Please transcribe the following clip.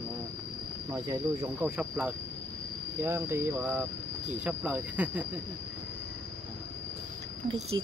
Nó chơi lu giống câu sắp lời cái và chỉ sắp lời. Cái chỉ.